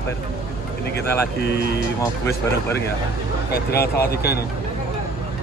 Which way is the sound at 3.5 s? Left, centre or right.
Left.